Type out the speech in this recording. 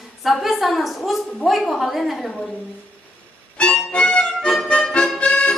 Записана з уст Бойко Галини Григорівни.